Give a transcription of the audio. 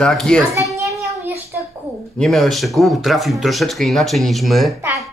Tak jest. Ale nie miał jeszcze kół. Nie miał jeszcze kół, trafił troszeczkę inaczej niż my. Tak.